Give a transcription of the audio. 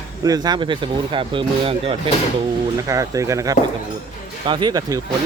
เดินทางไปเพชรบูรณ์ค่ะอำเภอเมืองจังหวัดเพชรบูรณ์นะคะ เจอกันนะครับเพชรบูรณ์ตอนที่ก็ถือฝน